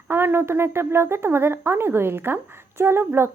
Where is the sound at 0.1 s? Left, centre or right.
Right.